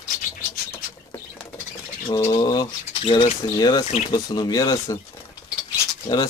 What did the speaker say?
Oh, yarasın yarasın tosunum, yarasın. Yarasın.